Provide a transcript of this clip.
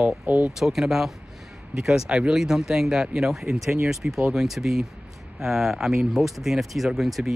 all talking about, because I really don't think that, you know, in 10 years people are going to be, I mean, most of the NFTs are going to be